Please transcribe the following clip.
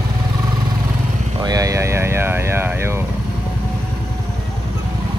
Oh ya, ayo.